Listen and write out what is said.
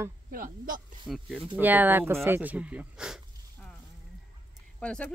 Grandote. Ya da cosecha. Cuando